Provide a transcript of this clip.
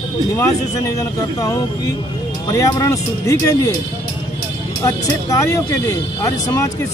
निवासियों से निवेदन करता हूं कि पर्यावरण शुद्धि के लिए, अच्छे कार्यों के लिए आर्य समाज के।